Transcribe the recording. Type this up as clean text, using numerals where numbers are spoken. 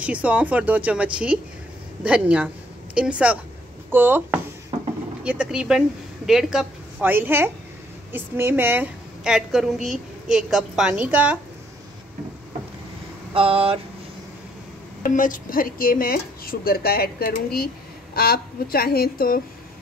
सौंफ और 2 चम्मच ही धनिया। इन सब को, ये तकरीबन 1.5 कप ऑयल है, इसमें मैं ऐड करूँगी 1 कप पानी का और चम्मच भर के मैं शुगर का ऐड करूँगी। आप चाहें तो।